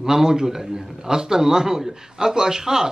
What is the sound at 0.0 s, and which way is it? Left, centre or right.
Speech, centre.